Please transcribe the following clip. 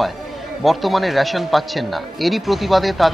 বর্তমানে রেশন পাচ্ছেন না। এরই প্রতিবাদে।